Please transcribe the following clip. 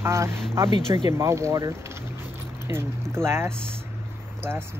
I be drinking my water in glass.